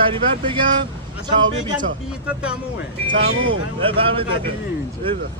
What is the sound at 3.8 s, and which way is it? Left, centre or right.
Speech, right.